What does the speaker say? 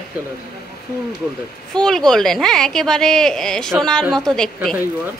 ফুল golden. ফুল golden, হ্যাঁ, একেবারে সোনার মতো দেখতে।